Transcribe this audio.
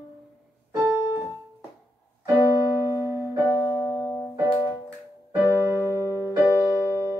(no speech)